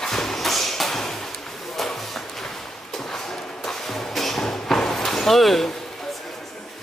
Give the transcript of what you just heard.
Hey.